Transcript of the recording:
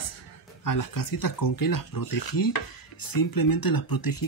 A las casitas, ¿con qué las protegí? Simplemente las protegí.